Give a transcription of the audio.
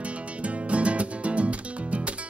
(no speech)